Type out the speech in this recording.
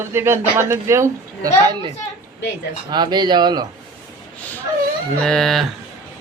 બેન, તમારે નથી દેવું તો ખાઈ લે. હા, બે જાવ, હાલો. ને.